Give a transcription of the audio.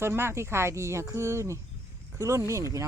ส่วนมากที่ขายดีอะคือนี่ คือรุ่นนี้นี่พี่น้อง